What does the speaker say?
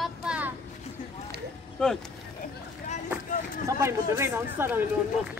Hoy. Sabay mo dire na unsa na minuon mo.